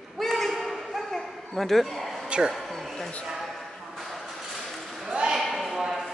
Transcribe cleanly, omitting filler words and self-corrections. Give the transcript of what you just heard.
Willie, come here. You want to do it? Sure. Thanks.